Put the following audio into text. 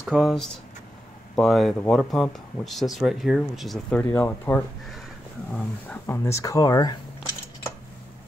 Caused by the water pump, which sits right here, which is a $30 part on this car.